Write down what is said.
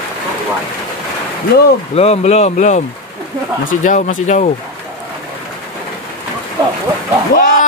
Belum. Belum. Masih jauh, masih jauh. Wah.